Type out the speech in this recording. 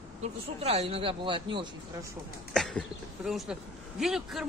Только с утра иногда бывает не очень хорошо. Потому что денег в кармане.